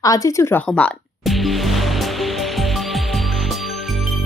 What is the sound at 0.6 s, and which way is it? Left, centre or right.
Speech, centre.